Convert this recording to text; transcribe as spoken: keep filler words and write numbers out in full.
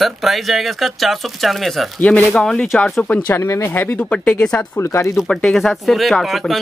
Sir price आएगा इसका चार सौ पचानवे सर। ये मिलेगा ओनली चार सौ पंचानवे में, हैवी दुपट्टे के साथ, फुलकारी दुपट्टे के साथ, सिर्फ चार सौ।